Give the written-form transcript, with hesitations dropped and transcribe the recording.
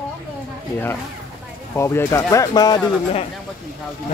นี่ฮะ พอผู้ใหญ่ก็แวะมาดื่มนะฮะ